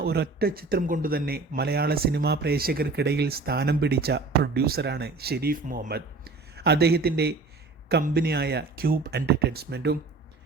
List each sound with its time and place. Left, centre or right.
0.0 s speech: right